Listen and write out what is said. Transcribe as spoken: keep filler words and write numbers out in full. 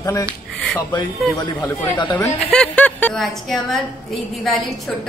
এখানে সবাই দিওয়ালি ভালো করে কাটাবেন। তো আজকে আমার এই দিওয়ালির ছোট্ট।